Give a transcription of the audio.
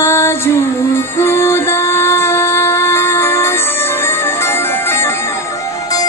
ঝুমকু Das.